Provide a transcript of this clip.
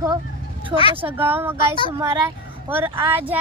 छोटा सा गांव है गाइस हमारा, और आज है।